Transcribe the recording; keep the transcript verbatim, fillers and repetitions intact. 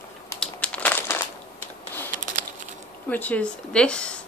Which is this.